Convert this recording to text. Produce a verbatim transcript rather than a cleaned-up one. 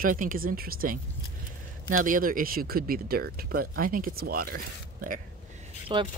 Which I think is interesting. Now the other issue could be the dirt, but I think it's water there. So I've